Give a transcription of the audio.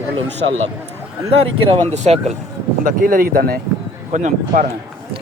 கொள்ளும் இன்ஷா அல்லாஹ். அந்த இருக்கிற வந்து சர்க்கிள் அந்த கீழே இருக்கு தானே, கொஞ்சம் பாருங்கள்.